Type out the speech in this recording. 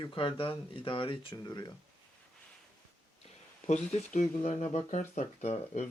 Yukarıdan idare için duruyor. Pozitif duygularına bakarsak da.